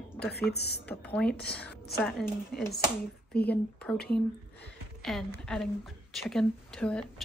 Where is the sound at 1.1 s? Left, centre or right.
Centre.